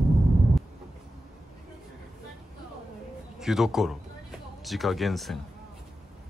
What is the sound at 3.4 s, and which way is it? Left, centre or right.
Speech, centre.